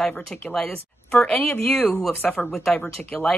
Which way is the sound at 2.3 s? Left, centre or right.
Centre.